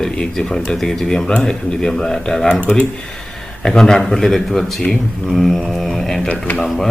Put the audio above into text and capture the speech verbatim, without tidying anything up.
Exe ফাইলটা থেকে যদি আমরা এখন যদি আমরা এটা রান করি, এখন রান করলে দেখতে পাচ্ছি enter two number.